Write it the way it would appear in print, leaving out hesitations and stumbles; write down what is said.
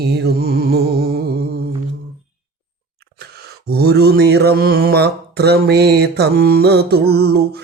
ഒരു നിറം മാത്രമേ തന്നതുള്ളൂ.